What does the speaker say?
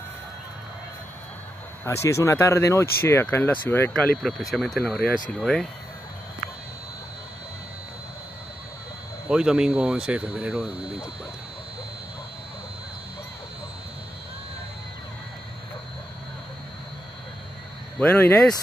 Así es una tarde noche acá en la ciudad de Cali, pero especialmente en la barriada de Siloé. Hoy domingo 11 de febrero de 2024. Bueno, Inés.